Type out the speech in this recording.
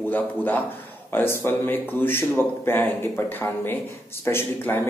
पूरा पूरा। और इस फिल्म में क्रूशियल वक्त पे आएंगे पठान में, स्पेशली क्लाइमेक्स।